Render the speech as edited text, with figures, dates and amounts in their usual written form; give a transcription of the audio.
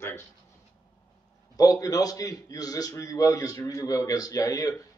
Thanks. Volkanovski uses this really well, used it really well against Yair.